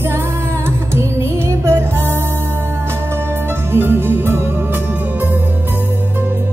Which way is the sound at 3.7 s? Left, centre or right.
Right.